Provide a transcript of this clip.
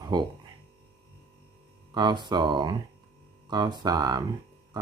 6 92 93.